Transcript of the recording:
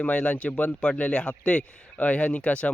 महिलांचे बंद पडलेले हप्ते ह्या निकषा.